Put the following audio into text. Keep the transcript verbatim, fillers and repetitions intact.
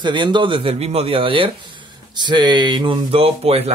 Sucediendo desde el mismo día de ayer. Se inundó pues la